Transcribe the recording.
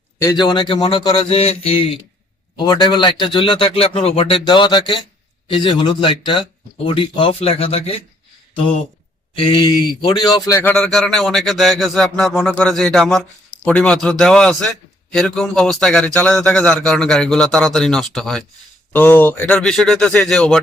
এই যে অনেকে মনে করে যে এই ওভারড্রাইভের লাইটটা জ্বলে থাকলে আপনার ওভারড্রাইভ দেওয়া থাকে, এই যে হলুদ লাইটটা ওডি অফ লেখা থাকে। তো এই ওডি অফ লেখাটার কারণে অনেকে দেখা গেছে আপনার মনে করে যে এটা আমার ওডি মাত্র দেওয়া আছে, এরকম অবস্থায় গাড়ি চালাতে থাকে, যার কারণে গাড়িগুলো তাড়াতাড়ি নষ্ট হয়। তো এটার বিষয়টা হইতেছে এই যে ওভার।